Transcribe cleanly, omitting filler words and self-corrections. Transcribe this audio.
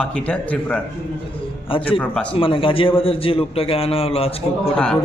বাকিটা ত্রিপুরার। আজ ত্রিপুরার বাসিন্দা। মানে গাজিয়াবাদের যে লোকটাকে আনা হলো আজকে। হ্যাঁ।